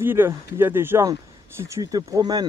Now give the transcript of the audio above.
Ville, il y a des gens, si tu te promènes.